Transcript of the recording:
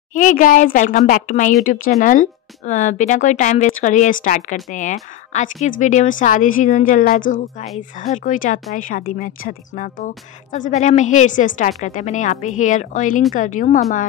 Hey guys, welcome back to my YouTube channel. बिना कोई time waste करिए start करते हैं। आज की इस वीडियो में शादी सीज़न चल रहा है, तो गाइस हर कोई चाहता है शादी में अच्छा दिखना। तो सबसे पहले हम हेयर से स्टार्ट करते हैं। मैंने यहाँ पे हेयर ऑयलिंग कर रही हूँ मामा।